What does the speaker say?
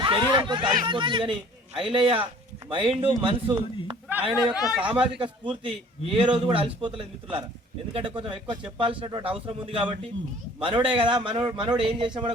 శరీరం కొంత అలసిపోతుంది కానీ ఐలయ్య మైండ్, మనసు, ఆయన యొక్క సామాజిక స్ఫూర్తి ఏ రోజు కూడా అలసిపోతలేదు మిత్రులారా. ఎందుకంటే కొంచెం ఎక్కువ చెప్పాల్సినటువంటి అవసరం ఉంది కాబట్టి మనోడే కదా, మనోడు ఏం చేసినా.